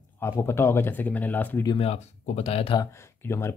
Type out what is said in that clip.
आपको पता होगा, जैसे कि मैंने लास्ट वीडियो में आपको बताया था कि जो हमारे